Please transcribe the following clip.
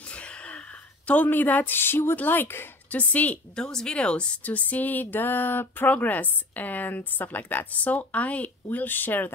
Told me that she would like to see those videos, to see the progress and stuff like that. So I will share